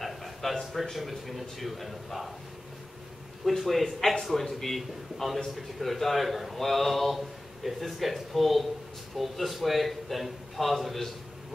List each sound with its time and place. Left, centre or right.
0.0 s a sound: centre
0.9 s a man's voice: centre
3.4 s a man's voice: centre